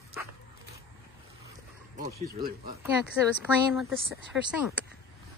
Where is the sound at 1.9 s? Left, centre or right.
Right.